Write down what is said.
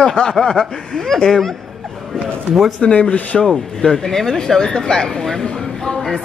And what's the name of the show? The name of the show is The Platform, and it's